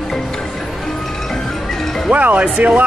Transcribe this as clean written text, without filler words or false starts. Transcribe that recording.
Well, I see a lot